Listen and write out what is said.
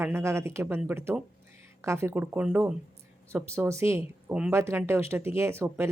ತಣ್ಣಗಾಗೋದಕ್ಕೆ ಬಂದುಬಿಡ್ತು. Coffee ಕುಡ್ಕೊಂಡು ಸೊಪ್ಪು ಸೋಸಿ 9 ಗಂಟೆ ಅಷ್ಟೊತ್ತಿಗೆ ಸೊಪ್ಪೆಲ್ಲ.